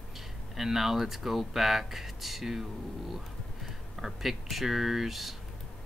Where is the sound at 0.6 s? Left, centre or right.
Centre.